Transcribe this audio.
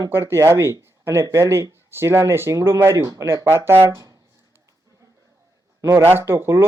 કરતી આવી અને પેલી શિલાને શિંગડું માર્યું અને પાતાળનો રાસ્તો ખુલ્લો.